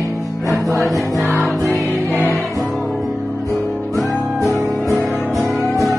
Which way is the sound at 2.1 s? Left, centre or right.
Left.